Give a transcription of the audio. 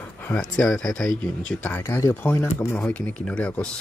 好啦，之後睇睇沿住大街呢個 point 啦，咁我可以見到呢有個。